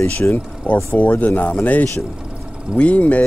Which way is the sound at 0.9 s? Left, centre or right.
Left.